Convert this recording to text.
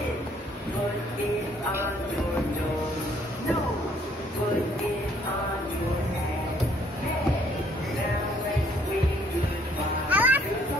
Put it on your nose. No. Put it on your head. Now let's wave goodbye.